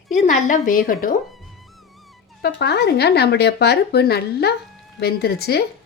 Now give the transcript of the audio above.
இது நல்லா வேகட்டும். இப்போ பாருங்கள், நம்முடைய பருப்பு நல்லா வெந்துருச்சு.